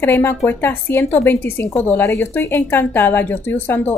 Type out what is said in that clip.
Crema cuesta $125. Yo estoy encantada. Yo estoy usando